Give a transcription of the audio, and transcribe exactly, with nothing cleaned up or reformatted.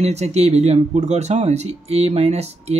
चाहिँ त्यही भेल्यु हामी पुट गर्छौँ। भनेपछि ए माइनस ए।